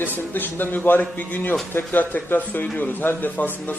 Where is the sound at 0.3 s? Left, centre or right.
Left.